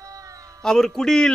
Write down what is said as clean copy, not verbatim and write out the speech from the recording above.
அவர் குடியில்.